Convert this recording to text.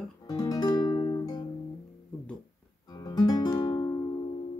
Do.